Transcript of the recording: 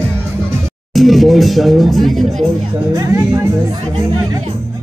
Boy, Sharon, Boy, Sharon.